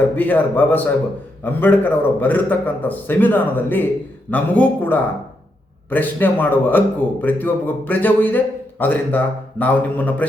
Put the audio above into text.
BR Baba Saheb Ambedkar ಅವರ ಬರೆದಿರ್ತಕ್ಕಂಥ ಸಂವಿಧಾನದಲ್ಲಿ ನಮಗೂ ಕೂಡ ಪ್ರಶ್ನೆ ಮಾಡುವ ಹಕ್ಕು ಪ್ರತಿಯೊಬ್ಬ ಪ್ರಜೆಗೂ ಇದೆ. ಅದರಿಂದ ನಾವು ನಿಮ್ಮನ್ನು ಪ್ರಶ್ನೆ.